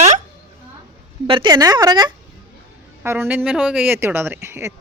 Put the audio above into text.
ಬರ್ತೀಯನ ಹೊರಗೆ? ಅವ್ರು ಉಂಡಿದ ಮೇಲೆ ಹೋಗಿ ಎತ್ತಿ ಬಿಡೋದ್ರಿ.